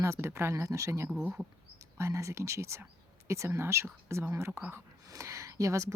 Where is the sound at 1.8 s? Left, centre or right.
Right.